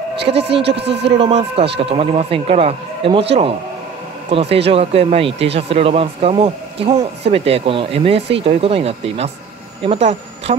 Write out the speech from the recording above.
地下鉄に直通するロマンスカーしか止まりませんから、もちろんこの成城学園前に停車するロマンスカーも基本すべてこの MSE ということになっています。また、た